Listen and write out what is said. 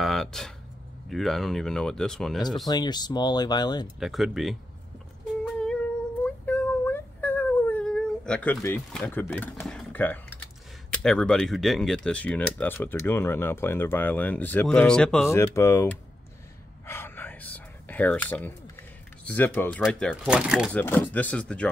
Dude, I don't even know what this one is. That's for playing your small like violin. That could be. That could be. That could be. Okay. Everybody who didn't get this unit, that's what they're doing right now, playing their violin. Zippo, Ooh, Zippo. Zippo. Oh, nice. Harrison. Zippos right there. Collectible Zippos. This is the junk.